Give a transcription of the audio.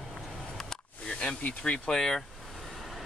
For your MP3 player.